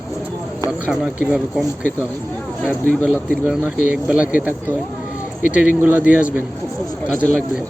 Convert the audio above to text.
বা খানা কীভাবে কম খেতে হয়, বা দুই বেলা তিন বেলা না খেয়ে এক বেলা খেয়ে থাকতে হয়, এই ট্রেনিংগুলো দিয়ে আসবেন, কাজে লাগবে।